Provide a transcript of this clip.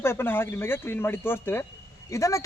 ಪೈಪನ್ನು ಹಾಕಿ ನಿಮಗೆ ಕ್ಲೀನ್ ಮಾಡಿ ತೋರಿಸ್ತೇವೆ. ಇದನ್ನು.